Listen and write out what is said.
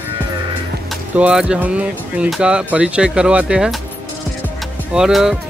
तो आज हम उनका परिचय करवाते हैं और।